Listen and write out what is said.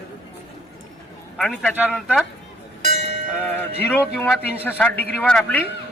आणि त्याच्यानंतर 0 किंवा 360 डिग्रीवर आपली.